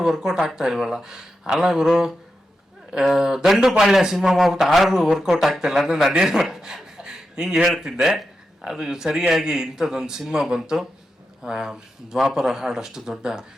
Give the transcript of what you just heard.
Workout ಆಗ್ತಾ ಇಲ್ವಲ್ಲ. ಅಲ್ಲ ಗುರು, ದಂಡುಪಾಳ್ಯ ಸಿನಿಮಾ ಮಾಡ್ಬಿಟ್ಟು ಹಾಡು ವರ್ಕೌಟ್ ಆಗ್ತಾ ಇಲ್ಲ ಅಂದ್ರೆ ನಾನೇನು ಹಿಂಗೆ ಹೇಳ್ತಿದ್ದೆ. ಅದು ಸರಿಯಾಗಿ ಇಂಥದ್ದೊಂದು ಸಿನಿಮಾ ಬಂತು. ದ್ವಾಪರ ಹಾಡಷ್ಟು ದೊಡ್ಡ.